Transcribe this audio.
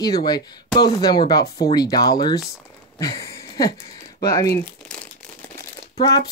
Either way, both of them were about $40. But, I mean, props.